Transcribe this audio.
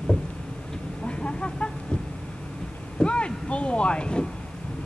Good boy.